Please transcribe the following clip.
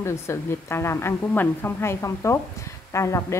Đường sự nghiệp tài làm ăn của mình không hay không tốt, tài lộc đến.